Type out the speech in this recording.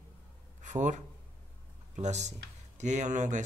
4 plus c। तो यही हम लोगों का।